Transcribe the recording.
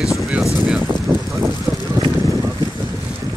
Nisu, bio sam ja.